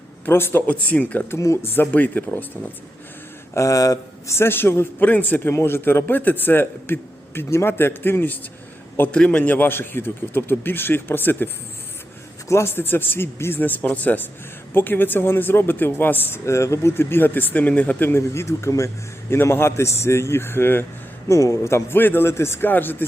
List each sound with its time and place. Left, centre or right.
0.3 s a man's voice: left
0.7 s speech: left
1.3 s a man's voice: left
3.5 s speech: left
4.4 s a man's voice: left
9.1 s a man's voice: centre
16.5 s a man's voice: left
18.1 s a man's voice: left
21.2 s a man's voice: left